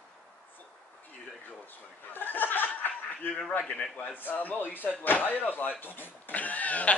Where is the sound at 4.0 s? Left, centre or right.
Left.